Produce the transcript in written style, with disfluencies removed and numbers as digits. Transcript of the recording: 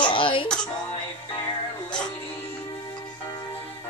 Ay.